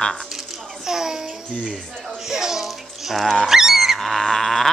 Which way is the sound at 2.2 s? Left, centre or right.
Centre.